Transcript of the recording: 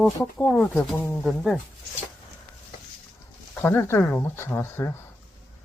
석고를 대본 데인데 단열재를 넣어놓지 않았어요.